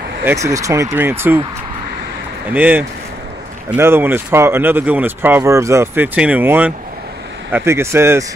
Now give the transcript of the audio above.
Exodus 23:2. And then another good one is Proverbs 15:1. I think it says,